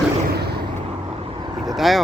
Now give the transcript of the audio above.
Dito tayo.